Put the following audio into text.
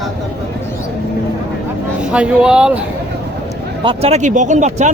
সাইওয়াল। বাচ্চাটা কি বকন বাচ্চা?